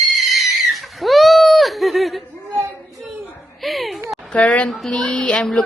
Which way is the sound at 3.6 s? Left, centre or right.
Centre.